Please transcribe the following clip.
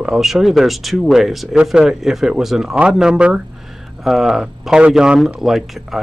I'll show you there's two ways. If it was an odd number polygon like